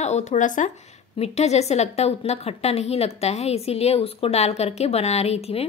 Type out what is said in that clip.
वो थोड़ा सा मीठा जैसे लगता है, उतना खट्टा नहीं लगता है, इसीलिए उसको डाल करके बना रही थी मैं।